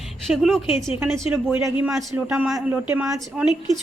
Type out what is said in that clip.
সেগুলোও খেয়েছি। এখানে ছিল বৈরাগী মাছ, লোটে মাছ, অনেক কিছু।